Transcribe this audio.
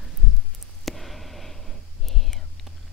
E.